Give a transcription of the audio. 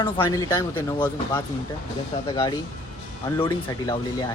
Finally time होते 9 वाजून 5 मिनटं. जसं आता गाडी अनलोडिंगसाठी लावलेली आहे.